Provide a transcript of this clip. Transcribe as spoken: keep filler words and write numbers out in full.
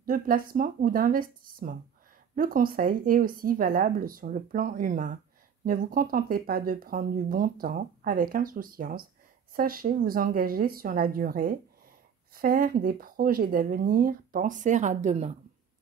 De placement ou d'investissement. Le conseil est aussi valable sur le plan humain. Ne vous contentez pas de prendre du bon temps avec insouciance, sachez vous engager sur la durée, faire des projets d'avenir, penser à demain.